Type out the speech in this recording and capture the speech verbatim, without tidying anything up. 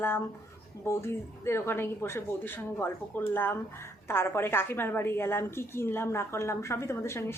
বৌদিদের ওখানে গিয়ে বসে বৌদির সঙ্গে গল্প করলাম, তারপরে কাকিমার বাড়ি গেলাম, কি কিনলাম না করলাম সবই তোমাদের সঙ্গে।